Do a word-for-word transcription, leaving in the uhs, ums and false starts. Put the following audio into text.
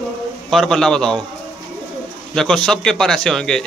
पर पल्ला बताओ। देखो सबके पर ऐसे होंगे।